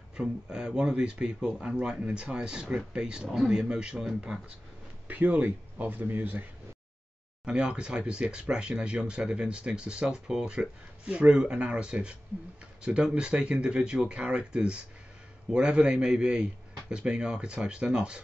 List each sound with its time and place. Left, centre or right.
0.2 s speech: centre
5.0 s speech: right
7.4 s speech: centre